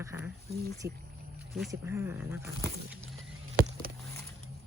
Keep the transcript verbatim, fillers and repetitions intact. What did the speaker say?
นะคะยี่สิบ ยี่สิบห้านะคะ